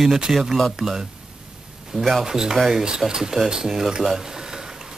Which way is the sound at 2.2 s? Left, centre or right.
Centre.